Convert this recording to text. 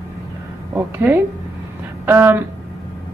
Okay.